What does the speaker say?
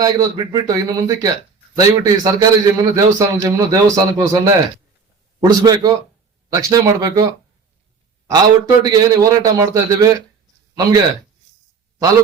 ಆಗಿರೋದು ಬಿಟ್ಬಿಟ್ಟು ಇನ್ನು ಮುಂದಕ್ಕೆ ದಯವಿಟ್ಟು ಈ ಸರ್ಕಾರಿ ಜಮೀನು, ದೇವಸ್ಥಾನದ ಜಮೀನು ದೇವಸ್ಥಾನಕ್ಕೋಸ್ಕರನೇ ಉಳಿಸ್ಬೇಕು, ರಕ್ಷಣೆ ಮಾಡಬೇಕು. ಆ ಒಟ್ಟೊಟ್ಟಿಗೆ ಏನು ಹೋರಾಟ ಮಾಡ್ತಾ ಇದ್ದೀವಿ, ನಮ್ಗೆ ತಾಲೂಕು.